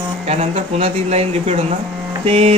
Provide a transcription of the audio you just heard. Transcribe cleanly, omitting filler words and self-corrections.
त्यानंतर पुन्हा ती लाईन रिपीट होणार. ते.